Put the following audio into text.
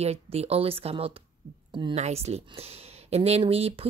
They always come out nicely. And then we put